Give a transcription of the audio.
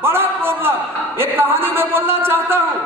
बड़ा प्रॉब्लम। एक कहानी मैं बोलना चाहता हूं।